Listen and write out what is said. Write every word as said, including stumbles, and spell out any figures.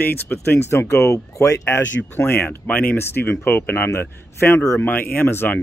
Dates, but things don't go quite as you planned. My name is Stephen Pope, and I'm the founder of My Amazon.